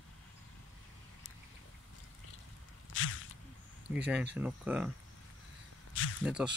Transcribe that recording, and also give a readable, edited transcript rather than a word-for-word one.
Hier zijn ze nog net als.